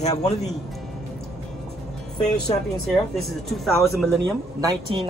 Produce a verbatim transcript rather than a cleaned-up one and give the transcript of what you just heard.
We have one of the famous champions here. This is a two thousand Millennium, nineteen.